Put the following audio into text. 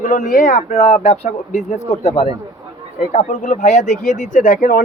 নিয়ে আপনারা ব্যবসা বিজনেস করতে পারেন। এই কাপড়গুলো ভাইয়া দেখিয়ে দিচ্ছে, দেখেন।